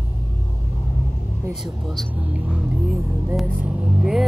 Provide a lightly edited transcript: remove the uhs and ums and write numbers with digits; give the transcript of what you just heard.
Vê se eu posso com uma lindeza dessa, meu Deus.